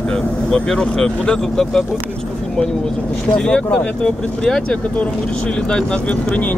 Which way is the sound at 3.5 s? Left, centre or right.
Centre.